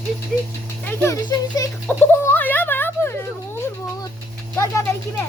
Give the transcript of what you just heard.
3 3. Ege düşürürsek. Oo, yapma yapma öyle. Olur bu olur. Gel gel belki.